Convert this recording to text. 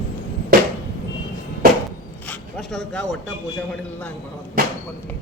First ಅದಕ್ಕೆ ಒಟ್ಟ ಪೂಜೆ ಮಾಡಿಲ್ಲ, ಹಂಗೆ ಮಾಡೋದು.